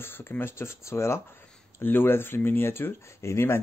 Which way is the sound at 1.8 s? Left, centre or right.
Left.